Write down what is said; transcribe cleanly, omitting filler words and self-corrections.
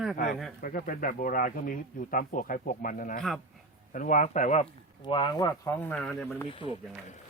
ากเลยนะฮะ มันก็เป็นแบบโบราณก็มีอยู่ตามปลวกใครปลวกมันนะ ครับ ฉันวางแต่ว่าวางว่าท้องนาเนี่ยมันมีปลวกยังไง